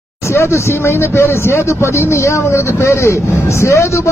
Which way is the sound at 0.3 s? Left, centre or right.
Left.